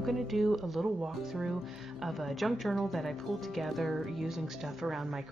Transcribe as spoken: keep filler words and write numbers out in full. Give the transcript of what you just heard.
I'm going to do a little walkthrough of a junk journal that I pulled together using stuff around my